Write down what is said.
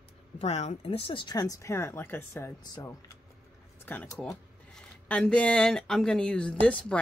Brown, and this is transparent, like I said, so it's kind of cool. And then I'm going to use this brown.